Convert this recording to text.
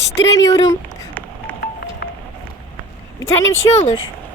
Yetiştiremiyorum. Bir tane bir şey olur.